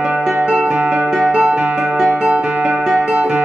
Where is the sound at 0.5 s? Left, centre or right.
Centre.